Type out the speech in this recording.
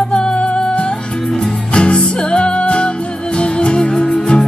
So blue.